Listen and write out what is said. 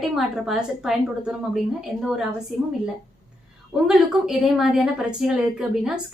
மாற்ற பால்செட் பயன்படுத்தணும் அப்படின்னு எந்த ஒரு அவசியமும் இல்லை. உங்களுக்கும் இதே மாதிரியான பிரச்சனைகள் இருக்கு அப்படின்னா